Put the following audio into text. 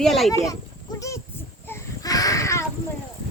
Real idea.